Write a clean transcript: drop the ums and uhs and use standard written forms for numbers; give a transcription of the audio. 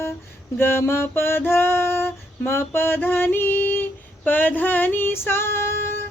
ग म प ध म प ध नि प ध नि सा।